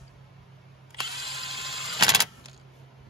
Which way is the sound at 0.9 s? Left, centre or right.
Centre.